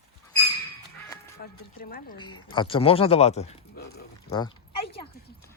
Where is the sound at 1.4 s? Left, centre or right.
Left.